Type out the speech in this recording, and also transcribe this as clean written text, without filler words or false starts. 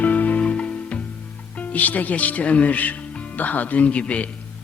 İşte geçti ömür daha dün gibi.